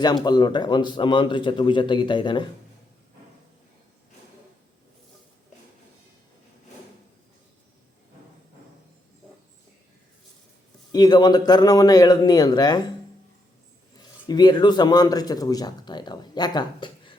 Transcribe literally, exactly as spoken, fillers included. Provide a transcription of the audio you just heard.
Example ನೋಡ್ರೆ, ಒಂದು ಸಮಾಂತರ ಚತುರ್ಭುಜ ತೆಗಿತಾ ಇದ್ದಾನೆ. ಈಗ ಒಂದು ಕರ್ಣವನ್ನು ಎಳೆದ್ನಿ ಅಂದರೆ ಇವೆರಡು ಸಮಾಂತರ ಚತುರ್ಭುಜ ಆಗ್ತಾ ಇದ್ದಾವೆ. ಯಾಕ?